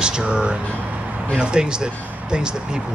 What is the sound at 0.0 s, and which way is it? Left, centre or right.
Speech, centre.